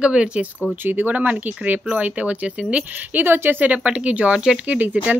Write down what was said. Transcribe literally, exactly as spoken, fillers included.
Wear చేసుకోవచ్చు. ఇది కూడా మనకి క్రేప్లో అయితే వచ్చేసింది. ఇది వచ్చేసేటప్పటికి జార్జెట్కి డిజిటల్.